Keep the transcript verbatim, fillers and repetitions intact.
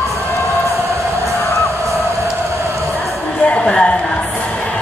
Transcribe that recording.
で行われます。